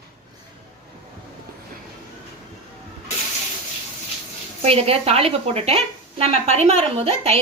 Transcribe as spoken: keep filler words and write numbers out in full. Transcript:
இப்போ இதுக்கு தாளிப்பு போட்டுட்டு நம்ம பரிமாறும் போது தயிர்.